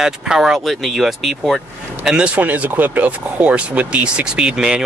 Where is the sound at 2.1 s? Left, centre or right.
Centre.